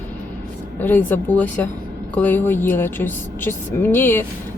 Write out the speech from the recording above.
Вже й забулася, коли його їла. Щось мені.